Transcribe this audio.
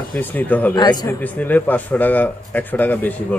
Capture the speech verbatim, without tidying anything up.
Piece নিতে হবে, এক দুই পিস নিলে পাঁচশো টাকা একশো টাকা বেশি পড়বে।